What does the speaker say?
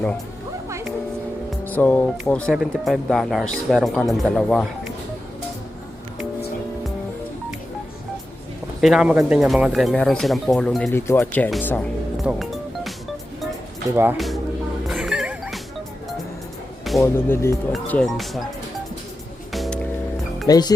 No. So, for $75, meron ka ng dalawa. Pinakamaganda niya, mga dre, meron silang polo ni Lito Atienza. Ito. Diba? Polo ni Lito Atienza. Macy's.